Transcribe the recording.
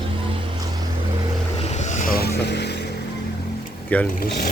Salansak gelmiş.